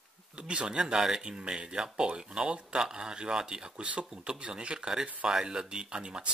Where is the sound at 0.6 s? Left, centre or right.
Right.